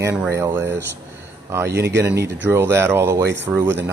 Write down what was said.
Handrail is. You're going to need to drill that all the way through with a